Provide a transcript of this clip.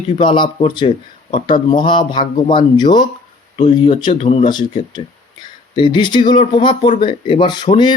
কৃপা লাভ করছে, অর্থাৎ মহাভাগ্যবান যোগ তৈরি হচ্ছে ধনুরাশির ক্ষেত্রে। তো এই দৃষ্টিগুলোর প্রভাব পড়বে। এবার শনির